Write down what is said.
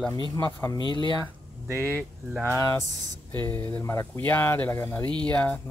La misma familia de las del maracuyá, de la granadilla.